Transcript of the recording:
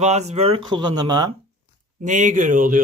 Was, were kullanımı neye göre oluyor?